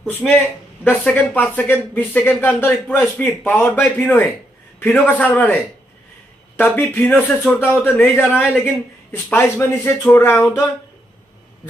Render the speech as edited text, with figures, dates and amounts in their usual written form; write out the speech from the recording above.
उसमें 10 second, 5 second, 20 second का अंदर पूरा speed, powered by फिनो है, फिनो का सर्वर है। तब भी फिनो से छोड़ता हूँ तो नहीं जा रहा है, लेकिन स्पाइस मनी से छोड़ रहा हूँ तो।